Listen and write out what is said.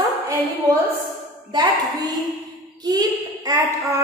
Some animals that we keep at our